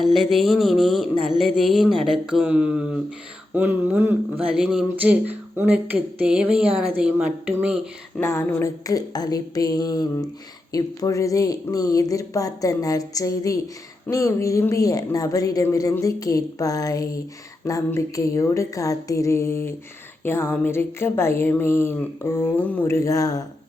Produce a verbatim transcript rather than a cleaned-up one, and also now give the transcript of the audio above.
நல்லதே நினை, நல்லதே நடக்கும். உன் முன் வழி நின்று உனக்கு தேவையானதை மட்டுமே நான் உனக்கு அளிப்பேன். இப்பொழுதே நீ எதிர்பார்த்த நற்செய்தி நீ விரும்பிய நபரிடமிருந்து கேட்பாய். நம்பிக்கையோடு காத்திரு. யாமிருக்க பயமேன். ஓம் முருகா.